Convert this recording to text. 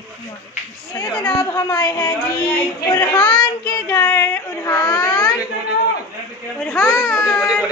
ये जनाब हम आए हैं जी उरहान के घर। उरहान, उरहान।